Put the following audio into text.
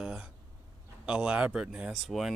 Elaborateness, why